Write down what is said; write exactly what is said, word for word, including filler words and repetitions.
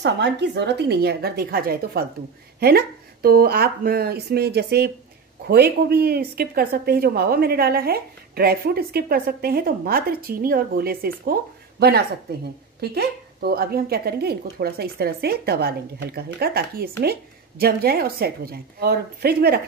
सामान की जरूरत ही नहीं है अगर देखा जाए तो फालतू, है ना। तो आप इसमें जैसे खोए को भी स्किप कर सकते हैं, जो मावा मैंने डाला है, dry fruit skip कर सकते हैं, तो मात्र चीनी और गोले से इसको बना सकते हैं, ठीक है। तो अभी हम क्या करेंगे, इनको थोड़ा सा इस तरह से दबा लेंगे हल्का हल्का, ताकि इसमें जम जाए और सेट हो जाए। और फ्रिज में रख।